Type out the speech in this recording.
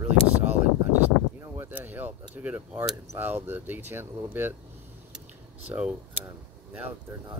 Really solid. I just, you know what, that helped. I took it apart and filed the detent a little bit. So now they're not